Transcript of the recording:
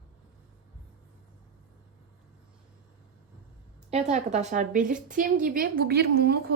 Evet arkadaşlar, belirttiğim gibi bu bir mumluk.